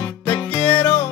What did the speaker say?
Te quiero.